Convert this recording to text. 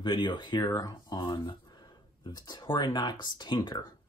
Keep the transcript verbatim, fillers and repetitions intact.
Video here on the Victorinox Tinker.